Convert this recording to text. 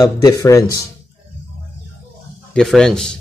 Difference. Difference.